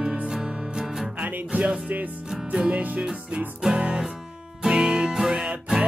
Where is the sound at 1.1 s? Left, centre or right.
Right.